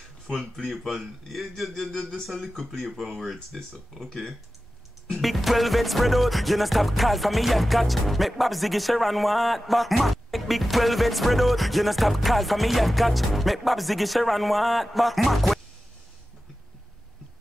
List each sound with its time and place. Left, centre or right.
0.3 s music: centre
1.3 s a sound: centre
2.2 s music: centre